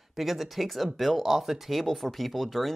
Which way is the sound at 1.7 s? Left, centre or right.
Centre.